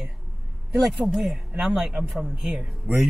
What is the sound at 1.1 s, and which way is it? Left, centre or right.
Speech, centre.